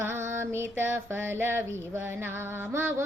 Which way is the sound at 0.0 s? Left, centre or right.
Right.